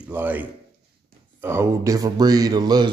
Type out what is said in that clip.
Like a whole different breed of luxury.